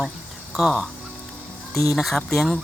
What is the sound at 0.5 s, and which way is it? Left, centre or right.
Speech, centre.